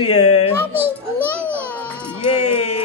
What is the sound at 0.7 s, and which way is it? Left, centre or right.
Speech, centre.